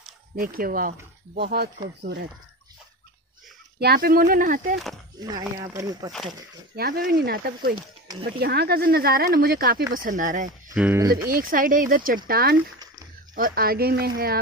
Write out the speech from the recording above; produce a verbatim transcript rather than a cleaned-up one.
देखिए वाह, बहुत खूबसूरत। यहाँ पे मोनू नहाते हैं? ना, यहाँ पर भी पत्थर, यहाँ पे भी नहीं नहाता कोई। बट यहाँ का जो नज़ारा है ना मुझे काफी पसंद आ रहा है। मतलब एक साइड है इधर चट्टान और आगे में है।